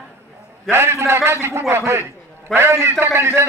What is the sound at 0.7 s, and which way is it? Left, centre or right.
A man's voice, right.